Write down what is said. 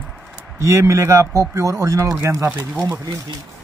ये मिलेगा आपको pure original organza पे जी, वो मसलिन थी।